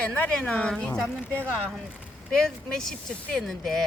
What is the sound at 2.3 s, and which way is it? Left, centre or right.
Speech, centre.